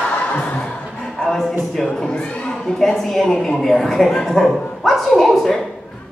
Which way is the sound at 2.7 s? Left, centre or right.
Centre.